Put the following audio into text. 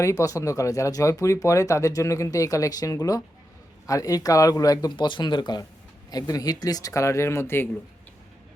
পছন্দ কালার। যারা জয়পুরি পরে তাদের জন্য কিন্তু এই কালেকশনগুলো আর এই কালারগুলো একদম পছন্দের কালার, একদম হিটলিস্ট কালারের মধ্যে এগুলো।